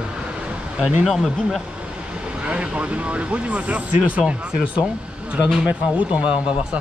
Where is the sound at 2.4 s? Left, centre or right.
Right.